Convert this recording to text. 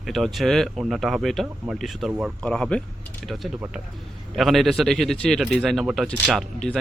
এটা হচ্ছে ওড়নাটা হবে, এটা মাল্টি সুতার ওয়ার্ক করা হবে। এটা হচ্ছে দুপাট্টাটা। এখন এই ড্রেসটা দেখিয়ে দিচ্ছি। এটা ডিজাইন নাম্বারটা হচ্ছে 4। ডিজাইন।